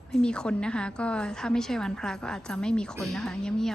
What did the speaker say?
ไม่มีคนนะคะ ก็ถ้าไม่ใช่วันพระก็อาจจะไม่มีคนนะคะ เงียบๆ